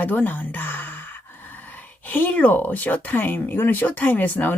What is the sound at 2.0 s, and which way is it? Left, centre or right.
Speech, left.